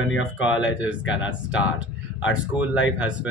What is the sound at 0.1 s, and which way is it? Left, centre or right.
Speech, centre.